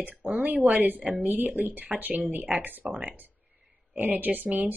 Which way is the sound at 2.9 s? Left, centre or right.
Right.